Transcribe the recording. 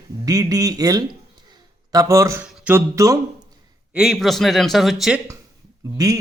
DDL। তারপর 14, এই প্রশ্নের অ্যান্সার হচ্ছে বি।